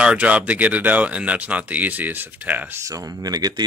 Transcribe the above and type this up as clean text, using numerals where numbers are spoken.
Our job to get it out, and that's not the easiest of tasks. So I'm going to get these.